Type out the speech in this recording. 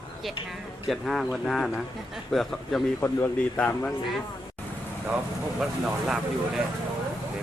75 75งวดหน้านะเผื่อจะมีคนดวงดีตามบ้างนะ แล้วผมก็นอนหลับอยู่เนี่ย